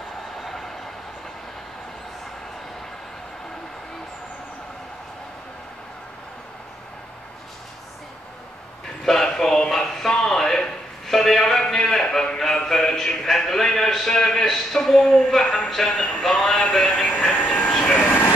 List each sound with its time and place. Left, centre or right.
0.4 s train: centre
9.0 s a man's voice: centre; by 17.7 s left
17.9 s vehicle: left